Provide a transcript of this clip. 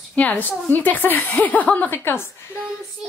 Ja, dus niet echt een hele handige kast. Dan zie